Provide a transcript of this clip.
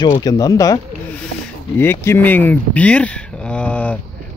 Жок экен да анда. 2001.